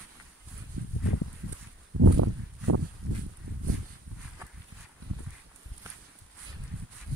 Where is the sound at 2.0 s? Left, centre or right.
Right.